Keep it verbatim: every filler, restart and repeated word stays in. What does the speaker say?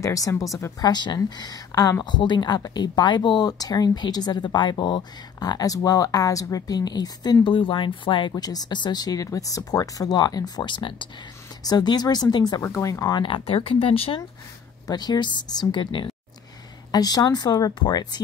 Their symbols of oppression, um, holding up a Bible, tearing pages out of the Bible, uh, as well as ripping a thin blue line flag, which is associated with support for law enforcement. So these were some things that were going on at their convention, but here's some good news. As Sean Faux reports, he